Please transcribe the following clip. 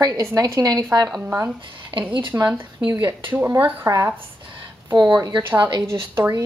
Crate is $19.95 a month, and each month you get 2 or more crafts for your child ages 3